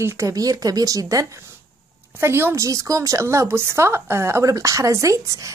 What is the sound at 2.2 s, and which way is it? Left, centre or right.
A woman's voice, right.